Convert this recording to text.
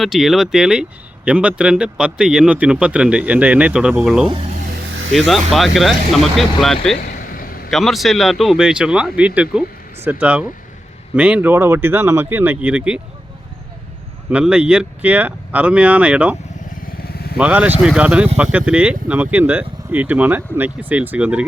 877 82 10 832 என்ற எண்ணை தொடர்பு கொள்ளவும். இதுதான் பார்க்குற நமக்கு பிளாட்டு. கமர்ஷியல் ஆட்டும் உபயோகிச்சிடலாம், வீட்டுக்கும் செட் ஆகும். மெயின் ரோடை ஒட்டி தான் நமக்கு இன்றைக்கி இருக்குது. நல்ல இயற்கையாக அருமையான இடம். மகாலட்சுமி கார்டனுக்கு பக்கத்திலேயே நமக்கு இந்த வீட்டு மனை இன்னைக்கு சேல்ஸுக்கு வந்திருக்கு.